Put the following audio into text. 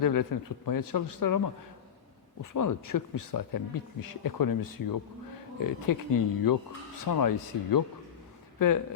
Devleti'ni tutmaya çalıştılar ama Osmanlı çökmüş zaten, bitmiş, ekonomisi yok, tekniği yok, sanayisi yok ve